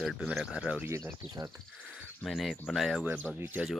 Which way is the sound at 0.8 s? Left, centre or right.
Right.